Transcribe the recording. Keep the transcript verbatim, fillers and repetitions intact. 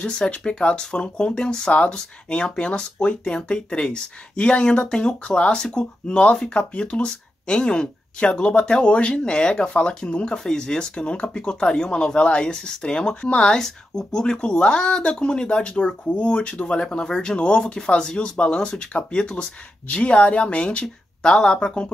De Sete Pecados foram condensados em apenas oitenta e três. E ainda tem o clássico nove capítulos em um, que a Globo até hoje nega, fala que nunca fez isso, que nunca picotaria uma novela a esse extremo, mas o público lá da comunidade do Orkut, do Vale a Pena Ver de Novo, que fazia os balanços de capítulos diariamente, tá lá pra comprovar.